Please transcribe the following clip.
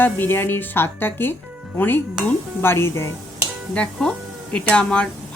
বিরিয়ানির স্বাদটাকে অনেক গুণ বাড়িয়ে দেয়। দেখো, এটা আমার।